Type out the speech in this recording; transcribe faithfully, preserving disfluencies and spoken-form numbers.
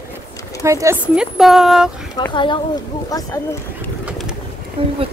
Heute ist Mittwoch. Akala ko bukas ano.